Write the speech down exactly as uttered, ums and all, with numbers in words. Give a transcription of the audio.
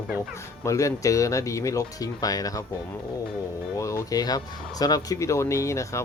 โหมาเลื่อนเจอนะดีไม่ลบทิ้งไปนะครับผมโอ้โหโอเคครับสำหรับคลิปวิดีโอนี้นะครับ